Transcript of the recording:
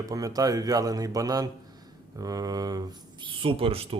Пам'ятаю, вялений банан. Супер штука.